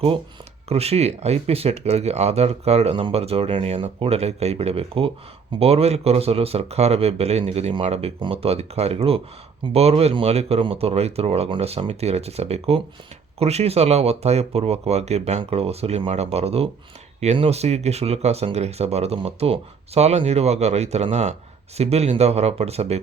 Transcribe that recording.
ಕೃಷಿ IP ಸೆಟ್ಗಳಿಗೆ Aadhaar card number ಜೋಡಣೆಯನ್ನು ಕೂಡಲೇ ಕೈಬಿಡಬೇಕು. ಬೋರ್ವೆಲ್ ಕೊರೆಸಲು ಸರ್ಕಾರವೇ ಬೆಲೆ ನಿಗದಿ ಮಾಡಬೇಕು ಮತ್ತು ಅಧಿಕಾರಿಗಳು, ಬೋರ್ವೆಲ್ ಮಾಲೀಕರು ಮತ್ತು ರೈತರು ಒಳಗೊಂಡ ಸಮಿತಿ ರಚಿಸಬೇಕು. ಕೃಷಿ ಸಾಲ ಒತ್ತಾಯಪೂರ್ವಕವಾಗಿ ಬ್ಯಾಂಕ್ಗಳು ವಸೂಲಿ ಮಾಡಬಾರದು. ಎನ್ಒಸಿಗೆ ಶುಲ್ಕ ಸಂಗ್ರಹಿಸಬಾರದು ಮತ್ತು ಸಾಲ ನೀಡುವಾಗ ರೈತರನ್ನು ಸಿಬಿಲ್ನಿಂದ ಹೊರಪಡಿಸಬೇಕು.